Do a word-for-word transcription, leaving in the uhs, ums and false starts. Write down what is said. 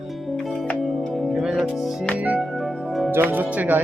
ঘেমে যাচ্ছি, জল ঝরছে গায়ে।